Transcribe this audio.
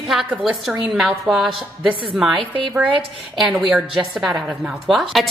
Pack of Listerine mouthwash. This is my favorite, and we are just about out of mouthwash. A